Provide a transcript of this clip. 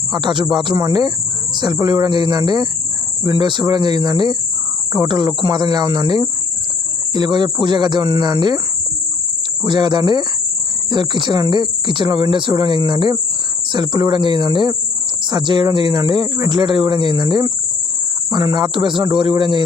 Attached bathroom అండి. సెల్ఫ్లు ఇవ్వడం జరిగిందండి. విండోస్ ఇవ్వడం జరిగిందండి. టోటల్ లుక్ మాత్రం ఇలా ఉందండి. ఇది కొంచెం పూజ గది ఉందండి. పూజ గది అండి. ఇది కిచెన్ అండి. కిచెన్లో విండోస్ ఇవ్వడం జరిగిందండి. సెల్ఫ్లు ఇవ్వడం జరిగిందండి. సజ్జ ఇవ్వడం జరిగిందండి. వెంటిలేటర్ ఇవ్వడం జరిగిందండి. మనం నార్త్ బేస్లో డోర్ ఇవ్వడం జరిగింది.